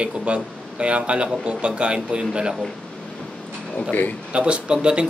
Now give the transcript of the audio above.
Eco bag. Kaya ang kala ko po, pagkain po yung dala ko. Okay. Tapos pagdating